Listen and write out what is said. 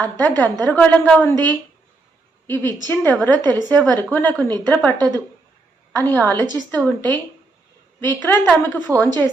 అంతా గందరగోళంగా ఉంది. ఇవి ఇచ్చిందెవరో తెలిసే వరకు నాకు నిద్ర పట్టదు అని ఆలోచిస్తూ ఉంటే విక్రాంత్ ఆమెకు ఫోన్.